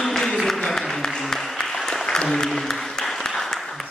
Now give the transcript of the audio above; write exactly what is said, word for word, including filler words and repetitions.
के लिए जोरदार तालियां बजाएं। हालेलुया।